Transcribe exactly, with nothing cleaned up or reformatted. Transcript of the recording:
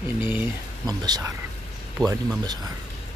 Ini membesar, buahnya membesar.